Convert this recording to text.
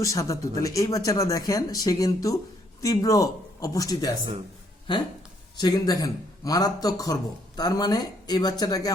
77। তাহলে এই বাচ্চাটা দেখেন, সে কিন্তু তীব্র অপুষ্টিতে আছে। হ্যাঁ, সে কিন্তু দেখেন মারাত্মক খর্ব। তার মানে এই বাচ্চাটাকে।